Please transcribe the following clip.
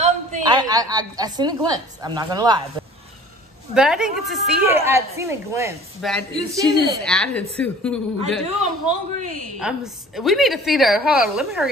Something. I seen a glimpse. I'm not going to lie. But I didn't get to see it. I seen a glimpse. But You seen it. Attitude. I do. I'm hungry. We need to feed her. Hold on. Let me hurry.